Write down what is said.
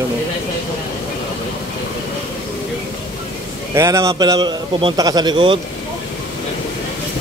Kaya naman pala pumunta ka sa likod.